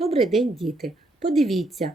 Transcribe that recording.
Добрий день, діти! Подивіться,